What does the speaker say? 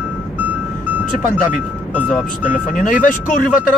Czy pan Dawid Ozdoba przy telefonie? No i weź kurwa teraz.